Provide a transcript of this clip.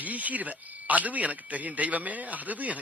வீசிடுவ. அதுவும் எனக்கு தெரியும் தெய்வமே, அதுவும் எனக்கு.